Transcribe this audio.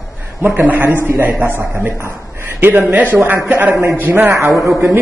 Marka naxariista Ilaahay taasaa ka mid ah. Idan meesha waxaan ka aragnay jimaaca wuxuu ka mid.